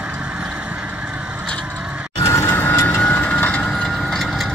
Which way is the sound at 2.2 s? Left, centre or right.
Left.